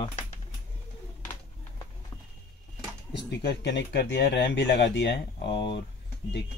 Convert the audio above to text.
Speaker connect कर दिया है, रैम भी लगा दिया है और देख।